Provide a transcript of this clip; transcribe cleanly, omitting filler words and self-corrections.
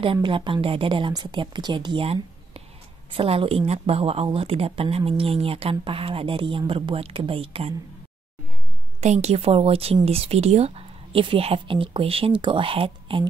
Dan berlapang dada dalam setiap kejadian. Selalu ingat bahwa Allah tidak pernah menyia-nyiakan pahala dari yang berbuat kebaikan. Thank you for watching this video. If you have any question, go ahead and